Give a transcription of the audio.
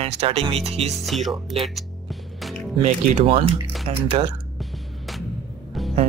And starting with is 0, let's make it 1, enter.